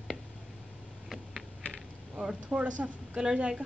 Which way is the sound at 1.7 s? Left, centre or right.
Right.